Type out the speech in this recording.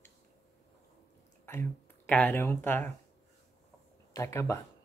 Aí o carão tá acabado.